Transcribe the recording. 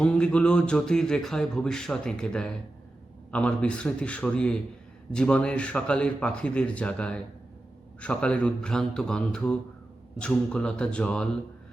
ভঙ্গিগুলো জ্যোতির রেখায় ভবিষ্যৎ এঁকে দেয়, আমার বিস্মৃতি সরিয়ে জীবনের সকালের পাখিদের জাগায়। সকালের উদ্ভ্রান্ত গন্ধ, ঝুমকোলতা জল।